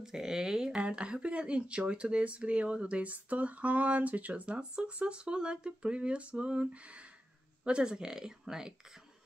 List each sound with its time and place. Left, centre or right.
0.0 s speech: centre